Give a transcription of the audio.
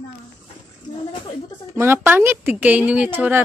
Mga pangit tig kay inyong itsura.